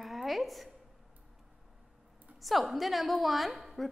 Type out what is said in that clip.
Right? So, the number one,